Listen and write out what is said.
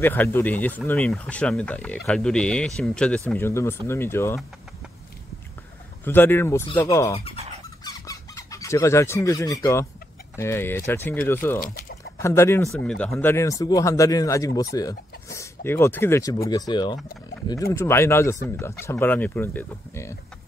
갈두리 이제 순놈이 확실합니다. 예, 갈두리 16차 됐으면 이 정도면 순놈이죠. 두 다리를 못 쓰다가 제가 잘 챙겨주니까, 예, 잘 챙겨줘서 한 다리는 씁니다. 한 다리는 쓰고 한 다리는 아직 못 써요. 얘가 어떻게 될지 모르겠어요. 요즘 좀 많이 나아졌습니다. 찬바람이 부는데도. 예.